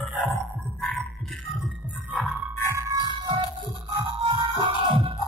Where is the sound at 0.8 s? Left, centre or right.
Centre.